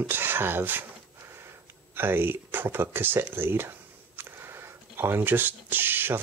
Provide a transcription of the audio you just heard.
Have a proper cassette lead. I'm just shoving.